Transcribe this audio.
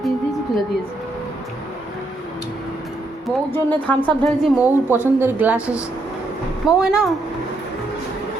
দিয়ে দিয়েছি, ফেলে দিয়েছি। মৌর জন্য থামস আপ ঢেলেছি, মৌর পছন্দের গ্লাসে। মৌ, এ নাও।